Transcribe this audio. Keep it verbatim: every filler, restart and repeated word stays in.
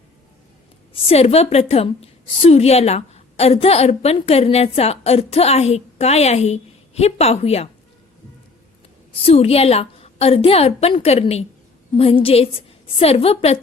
सर्वप्रथम सूर्याला अर्घ अर्पण करण्याचा अर्थ आहे काय आहे हे पाहूया. सूर्याला अर्घ्य अर्पण करणे म्हणजेच सर्वप्रथम.